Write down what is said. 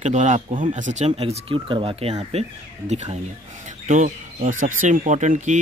के द्वारा आपको हम SHM execute करवा के यहाँ पे दिखाएंगे। तो सबसे इम्पोर्टेंट की।